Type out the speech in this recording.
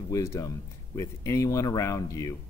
Wisdom with anyone around you.